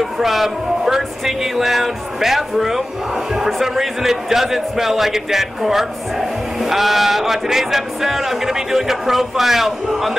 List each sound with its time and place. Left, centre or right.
0.0 s speech: centre